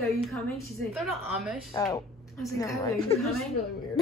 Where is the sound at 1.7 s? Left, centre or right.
Centre.